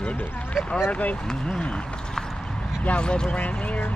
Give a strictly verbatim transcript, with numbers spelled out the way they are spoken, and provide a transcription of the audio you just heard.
Are they? Mm-hmm. Y'all live around here?